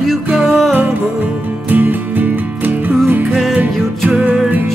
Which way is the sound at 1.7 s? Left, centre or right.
Right.